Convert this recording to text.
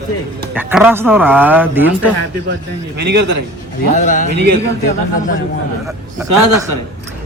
ఎక్కడ రాస్తావురా? దేంతో? Vinegar. Vinegar sauce వస్తుంది.